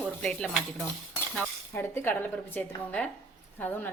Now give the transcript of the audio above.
ஒரு பிளேட்டில் மாற்றிக்கிடுவோம். அடுத்து கடலைப்பருப்பு சேர்த்துக்கோங்க. அதுவும்.